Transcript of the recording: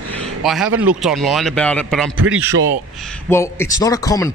I haven't looked online about it, but I'm pretty sure, well, it's not a common